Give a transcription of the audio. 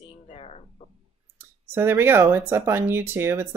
There. So there we go. It's up on YouTube. It's